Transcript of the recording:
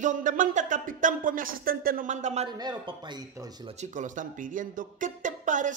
Donde manda capitán, pues mi asistente no manda marinero, papayito. Y si los chicos lo están pidiendo, ¿qué te parece?